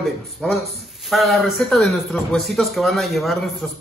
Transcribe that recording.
Volvemos, vámonos. Para la receta de nuestros huesitos que van a llevar nuestros